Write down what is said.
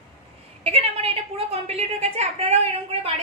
এখানে আমার এটা পুরো কমপ্লিট হয়ে গেছে। আপনারাও এরকম করে বাড়ি।